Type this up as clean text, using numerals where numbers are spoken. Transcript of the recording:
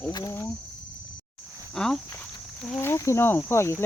โอ้ เอา โอ้ พี่น้อง พ้ออีก